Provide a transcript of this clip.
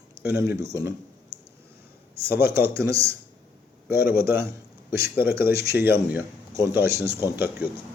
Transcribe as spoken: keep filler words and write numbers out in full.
Önemli bir konu. Sabah kalktınız ve arabada ışıklara kadar hiçbir şey yanmıyor. Kontağı açtınız, kontak yok.